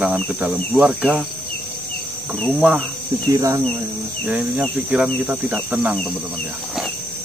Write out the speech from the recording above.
Ke dalam keluarga, ke rumah, pikiran. Ya intinya pikiran kita tidak tenang teman-teman ya.